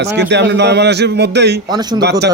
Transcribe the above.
কিন্তু আপনি 9 মাসের মধ্যেই অনেক সুন্দর। বাচ্চা।